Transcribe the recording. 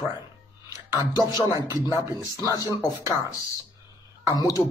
Crime, adoption and kidnapping, snatching of cars and motor.